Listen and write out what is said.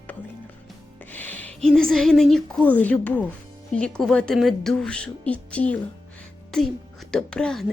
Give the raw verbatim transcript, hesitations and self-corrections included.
Полинув. І не загине ніколи любов, лікуватиме душу і тіло тим, хто прагне.